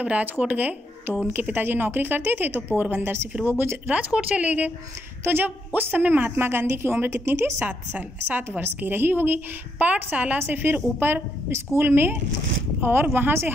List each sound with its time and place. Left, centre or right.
0.0 s a woman's voice: centre